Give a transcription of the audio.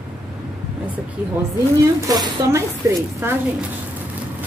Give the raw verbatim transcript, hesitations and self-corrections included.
Essa aqui rosinha, falta só mais três, tá, gente?